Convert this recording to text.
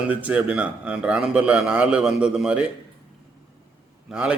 வந்துச்சு அப்படின்னா, ட்ரா நம்பரில் 4 வந்தது மாதிரி நாளைக்கு.